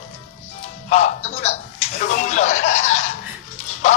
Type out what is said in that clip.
Ha? Tumula. Tumula.